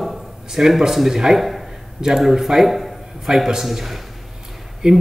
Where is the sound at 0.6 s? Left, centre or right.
Right.